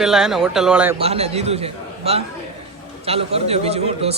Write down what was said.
પેલા એને હોટલ વાળાએ બાને દીધું છે. બા, ચાલુ કરી દો બીજું.